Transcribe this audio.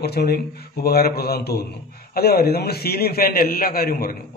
കുറച്ചും കൂടി ഉപകാരപ്രദമാണെന്ന് തോന്നുന്നു. അതേമാതിരി നമ്മൾ സീലിംഗ് ഫാനിന്റെ എല്ലാ കാര്യവും പറഞ്ഞു.